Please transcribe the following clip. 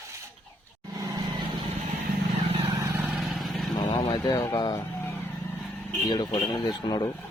మా మామ అయితే ఒక 7 ఫోటోలు తెచ్చుకున్నాడు.